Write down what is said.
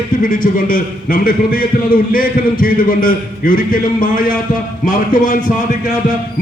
പിടിച്ചുകൊണ്ട് നമ്മുടെ ഹൃദയത്തിൽ അത് ഉല്ലേഖനം ചെയ്തുകൊണ്ട് ഒരിക്കലും മായാത്ത, മറക്കുവാൻ സാധിക്കാത്ത.